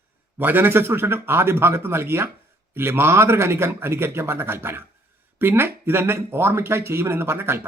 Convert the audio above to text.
വചന ശുശ്രൂഷയുടെ ആദ്യ ഭാഗത്ത് നൽകിയ മാതൃക അനുകരിക്കാൻ പറഞ്ഞ കൽപ്പന, പിന്നെ ഇതെന്നെ ഓർമ്മയ്ക്കായി ചെയ്യുമെന്ന് പറഞ്ഞ കൽപ്പന.